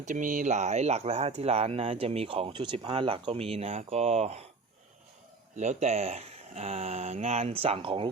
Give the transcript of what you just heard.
จะมีหลายหลักแล้วฮะที่ร้านนะ จะมีของชุด 15 หลักก็มีนะ ก็ แล้วแต่ งานสั่งของลูก